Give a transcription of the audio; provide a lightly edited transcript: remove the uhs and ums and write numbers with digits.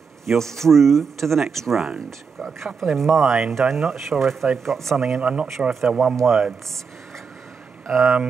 You're through to the next round. Got a couple in mind. I'm not sure if they've got something in. I'm not sure if they're one words.